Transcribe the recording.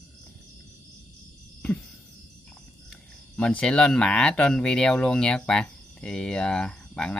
Mình sẽ lên mã trên video luôn nha các bạn. Thì bạn.